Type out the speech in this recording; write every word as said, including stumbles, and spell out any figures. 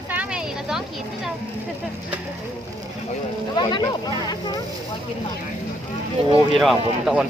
สร้างแม่อีกก็สองขีดที่เรา ระวังนะลูก โอ้พี่น้องผมตะวัน